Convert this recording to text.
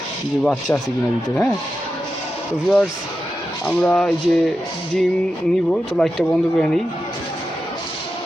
যে বাচ্চা আছে কিনা ভিতরে। হ্যাঁ, তো ভিউয়ার্স, আমরা এই যে ডিম নিব, তো লাইটটা বন্ধ করে নিই।